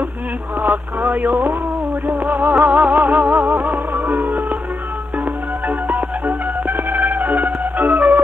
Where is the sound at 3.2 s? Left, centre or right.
Centre.